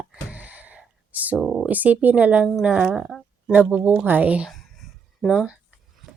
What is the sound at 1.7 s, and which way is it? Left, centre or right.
A woman's voice, right.